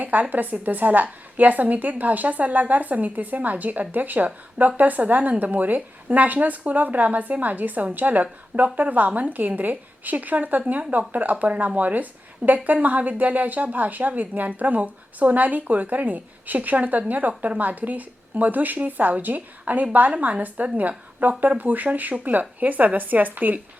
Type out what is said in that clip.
काल प्रसिद्ध झाला. या समितीत भाषा सल्लागार समितीचे माजी अध्यक्ष doctor Sadanand More, national school of ड्रामाचे माजी संचालक डॉक्टर वामन केंद्रे, शिक्षणतज्ज्ञ डॉक्टर अपर्णा मॉरिस, डेक्कन महाविद्यालयाच्या भाषा विज्ञान प्रमुख सोनाली कुलकर्णी, शिक्षणतज्ज्ञ डॉक्टर मधुश्री सावजी आणि बालमानसतज्ज्ञ डॉक्टर भूषण शुक्ल हे सदस्य असतील.